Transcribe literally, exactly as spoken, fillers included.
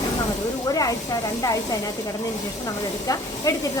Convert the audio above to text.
മതി. ഒരു ഒരാഴ്ച രണ്ടാഴ്ച അതിനകത്ത് കിടന്നതിന് ശേഷം നമ്മൾ എടുക്കുക. എടുത്തിട്ട്.